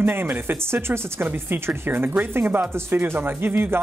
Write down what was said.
Name it. If it's citrus, it's going to be featured here. And the great thing about this video is I'm going to give you guys